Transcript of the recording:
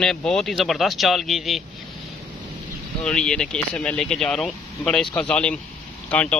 ने बहुत ही ज़बरदस्त चाल की थी। और ये देखिए, इसे मैं लेके जा रहा हूँ, बड़ा इसका जालिम कांटा।